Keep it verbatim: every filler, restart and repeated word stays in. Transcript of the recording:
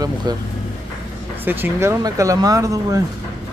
Mujer. Se chingaron a Calamardo, güey.